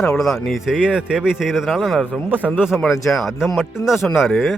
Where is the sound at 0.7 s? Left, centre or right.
Centre.